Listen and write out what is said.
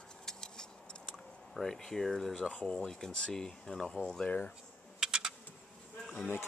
Right here there's a hole you can see, and a hole there. And they